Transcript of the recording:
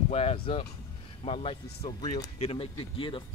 Wise up. My life is so real, it'll make you get a.